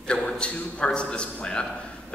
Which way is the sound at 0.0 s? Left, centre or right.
Left.